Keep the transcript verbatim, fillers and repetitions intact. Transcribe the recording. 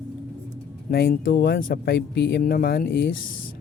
nine two one sa five P M naman is.